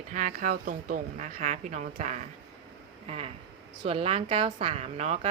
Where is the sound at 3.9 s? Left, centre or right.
Right.